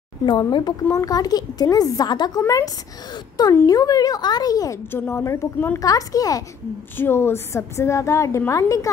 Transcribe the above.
Normal Pokemon card के इतने ज़्यादा कमेंट्स, तो न्यू वीडियो आ रही है जो normal Pokemon cards की है, जो सबसे ज़्यादा डिमांडिंग।